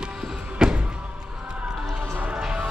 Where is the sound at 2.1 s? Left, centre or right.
Right.